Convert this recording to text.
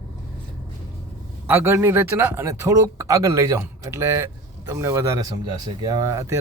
આગળની રચના અને થોડુંક આગળ લઈ જાઉં એટલે તમને વધારે સમજાશે કે આ અત્યારે.